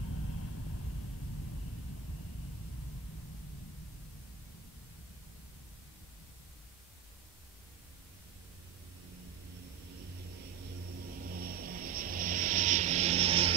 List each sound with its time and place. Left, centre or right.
11.2 s vehicle: right